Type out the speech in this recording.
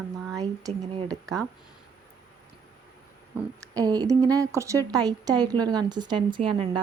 നന്നായിട്ടിങ്ങനെ എടുക്കാം. ഇതിങ്ങനെ കുറച്ച് ടൈറ്റായിട്ടുള്ളൊരു കൺസിസ്റ്റൻസിയാണ് ഉണ്ടാവുക.